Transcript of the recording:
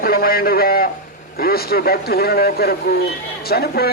పాపులమైండగా క్రీస్తు భక్తిహీనుల కొరకు చనిపోయి.